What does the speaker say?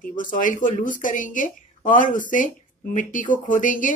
वो सॉइल को लूज करेंगे और उससे मिट्टी को खोदेंगे।